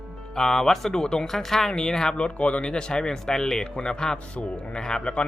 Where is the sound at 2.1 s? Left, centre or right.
Left.